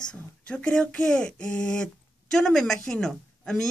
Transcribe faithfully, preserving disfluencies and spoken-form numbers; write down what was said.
Yo creo que eh, yo no me imagino a mi